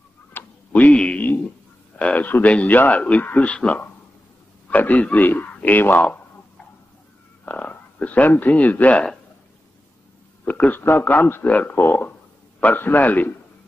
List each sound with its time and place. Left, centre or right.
0.3 s a sound: left
2.0 s a man's voice: centre
7.4 s speech: centre
10.4 s a man's voice: left